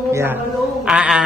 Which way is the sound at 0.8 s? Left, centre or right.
Centre.